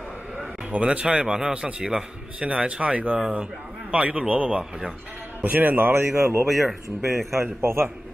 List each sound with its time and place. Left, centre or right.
0.7 s speech: right
5.4 s a man's voice: right
6.4 s speech: centre
7.4 s a man's voice: right